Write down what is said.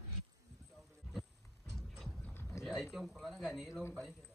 Aike omukomana ngaa nee ilongwa.